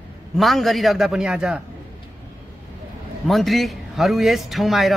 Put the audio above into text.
माग गरिराख्दा पनि आज मन्त्रीहरू यस ठाउँमा आएर।